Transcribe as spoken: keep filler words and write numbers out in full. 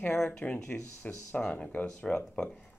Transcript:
Character in Jesus' Son who goes throughout the book.